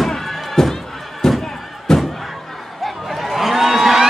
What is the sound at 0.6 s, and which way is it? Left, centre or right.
Music, centre.